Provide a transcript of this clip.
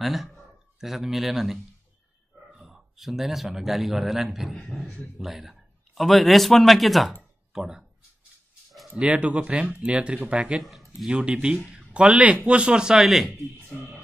होइन? त्यसो त मिलेन नि, सुन्दैनस् भनेर गाली गर्दैन नि फेरि। ल हेर, अब रेस्पोन्डमा के छ पढ। Layer 2को frame, layer 3को packet, UDP. कसले को सोर्स छ अहिले?